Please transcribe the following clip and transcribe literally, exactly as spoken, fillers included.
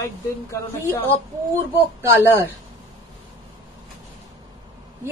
দিন, কারণ কি অপূর্ব কালার।